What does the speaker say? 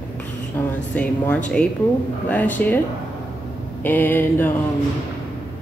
I want to say March, April last year. And